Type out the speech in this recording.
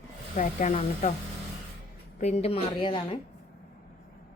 Pattern ആണ് കേട്ടോ. Print മാറിയതാണ്.